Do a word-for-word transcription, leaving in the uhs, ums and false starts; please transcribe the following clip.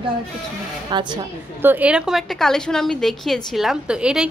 আচ্ছা, তো এরকম একটা কালেকশন আমি দেখিয়েছিলাম, তো এটাই।